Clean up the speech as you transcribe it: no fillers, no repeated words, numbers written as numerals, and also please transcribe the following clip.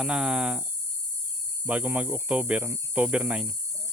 Sana bago mag-October, October 9.